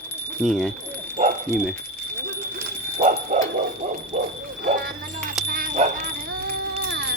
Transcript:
นี่ไง นี่ไหม ตลาดมาหลอดตั้งจ้าเด้อ